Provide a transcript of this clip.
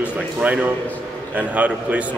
Like Rhino and how to place